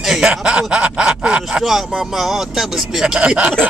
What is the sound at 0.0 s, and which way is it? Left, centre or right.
Snicker, centre.